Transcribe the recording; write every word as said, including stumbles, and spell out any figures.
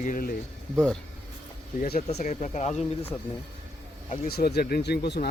गेलेले आहे. बर. तर याच्यात तसा काही प्रकार अजून बी दिसत नाही. अगदी सुरुवातीच्या ड्रिंचिंगपासून.